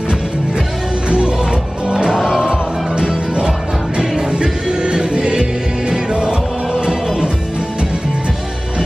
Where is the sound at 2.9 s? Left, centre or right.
Right.